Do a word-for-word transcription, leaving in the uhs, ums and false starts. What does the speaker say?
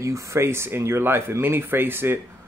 You face in your life, and many face it.